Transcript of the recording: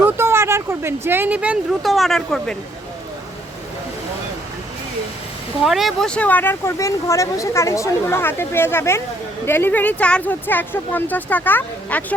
দ্রুত অর্ডার করবেন, যেই নেবেন দ্রুত অর্ডার করবেন, ঘরে বসে অর্ডার করবেন, ঘরে বসে কালেকশনগুলো হাতে পেয়ে যাবেন। ডেলিভারি চার্জ হচ্ছে 150 টাকা। 100।